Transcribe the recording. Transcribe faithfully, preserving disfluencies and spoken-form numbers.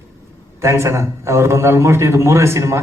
Thanks ಅಣ್ಣ. ಅವ್ರದ್ದೊಂದು almost ಇದು ಮೂರನೇ ಸಿನಿಮಾ.